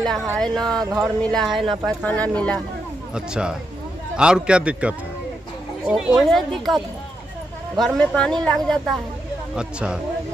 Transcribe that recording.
मिला है ना घर मिला है ना पैखाना मिला है। अच्छा, और क्या दिक्कत है? वही दिक्कत है, घर में पानी लग जाता है। अच्छा।